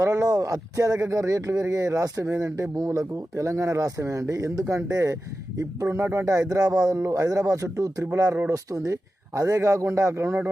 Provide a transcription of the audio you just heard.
త్వరలో అత్యధికంగా రేట్లు పెరిగే రాష్ట్రం ఏంటంటే భూములకు తెలంగాణ రాష్ట్రమే అండి. ఎందుకంటే ఇప్పుడు ఉన్నటువంటి హైదరాబాద్ చుట్టూ RRR road వస్తుంది. అదే కాకుండా అక్కడ ఉన్నటువంటి